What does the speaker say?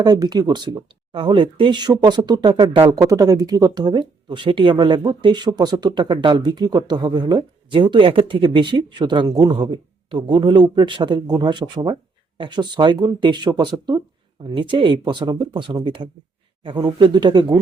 টাকায় বিক্রি করছিল। তাহলে 2375 টাকার ডাল কত টাকায় বিক্রি করতে হবে? তো সেটি আমরা লিখবো, 2375 টাকার ডাল বিক্রি করতে হবে হলো, যেহেতু একের থেকে বেশি সুতরাং গুণ হবে, তো গুণ হলে উপরের সাথে গুণ হয় সবসময়, 106 গুণ 2375, আর নিচে এই 95 95 থাকবে। এখন উপরের দুটাকে গুণ।